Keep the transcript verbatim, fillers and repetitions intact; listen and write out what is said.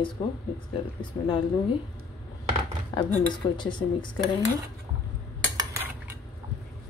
इसको मिक्स कर इसमें डाल दूँगी। अब हम इसको अच्छे से मिक्स करेंगे।